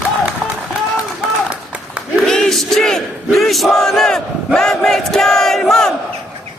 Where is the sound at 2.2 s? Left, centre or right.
Centre.